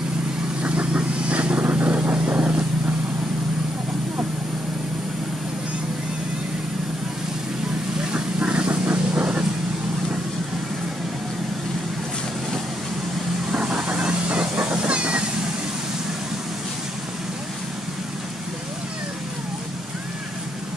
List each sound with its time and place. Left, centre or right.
0.6 s vehicle: right
1.6 s vehicle: right
8.1 s vehicle: right
13.5 s vehicle: right
14.6 s a sound: right